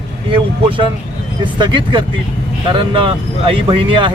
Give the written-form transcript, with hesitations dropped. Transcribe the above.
की हे उपोषण ते स्थगित करतील, कारण आई बहिणी आहेत.